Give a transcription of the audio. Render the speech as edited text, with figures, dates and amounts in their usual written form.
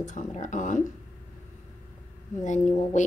Glucometer on. And then you will wait.